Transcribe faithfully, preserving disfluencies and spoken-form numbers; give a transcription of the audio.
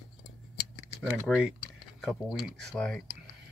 It's been a great couple weeks. Like,